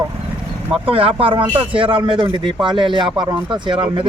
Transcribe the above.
మొత్తం వ్యాపారం అంతా చీరాల మీద ఉండేది. పాలేల వ్యాపారం అంతా చీరాల మీద.